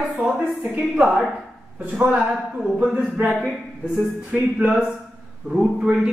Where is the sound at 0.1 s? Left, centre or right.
Right.